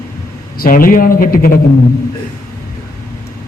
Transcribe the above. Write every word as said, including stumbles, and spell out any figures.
ചളിയാണ് കെട്ടിക്കിടക്കുന്നത്.